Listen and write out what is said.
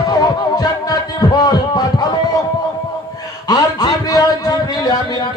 জান্নাতি ফল পাঠালো। আর জিবরিল আমিন।